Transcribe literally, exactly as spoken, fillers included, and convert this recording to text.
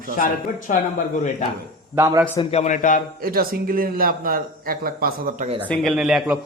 সাড়ে ছয় নাম্বার গরু এটা। দাম রাখছেন কেমন এটার? এটা সিঙ্গেল নিলে আপনার এক লাখ পাঁচ হাজার টাকায়। সিঙ্গেল নিলে এক লক্ষ।